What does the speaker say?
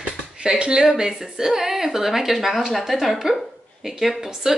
Fait que là, ben c'est ça, hein, il faudrait bien que je m'arrange la tête un peu. Fait que pour ça,